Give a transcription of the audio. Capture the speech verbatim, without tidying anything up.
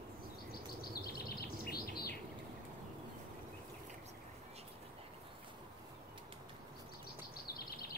(no speech)